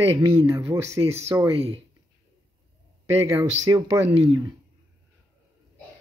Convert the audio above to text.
Termina, você só é pegar o seu paninho.